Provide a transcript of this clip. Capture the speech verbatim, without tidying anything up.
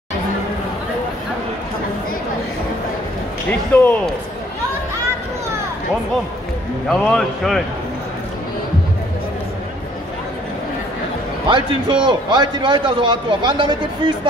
Nicht so. Rum, rum. Jawohl, schön. Halt ihn so, halt ihn weiter so, Arthur. Wander mit den Füßen.